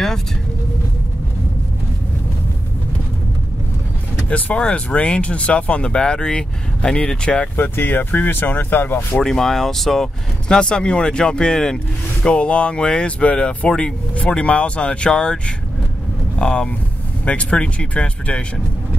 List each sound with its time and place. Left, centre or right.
4.3 s speech: left
7.5 s speech: left
9.2 s speech: centre